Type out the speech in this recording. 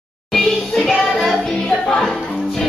Feet together, feet apart.